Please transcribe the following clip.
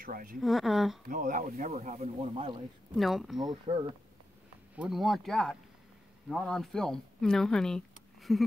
Rising. Uh-uh. No, that would never happen to one of my lakes. Nope. No, sir. Wouldn't want that. Not on film. No, honey.